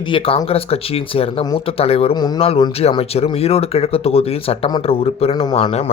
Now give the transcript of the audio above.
இந்திய காங்கிரஸ் கட்சியைச் சேர்ந்த மூத்த தலைவரும், முன்னாள் ஒன்றிய அமைச்சரும், ஈரோடு கிழக்கு தொகுதியின் சட்டமன்ற உறுப்பினருமான.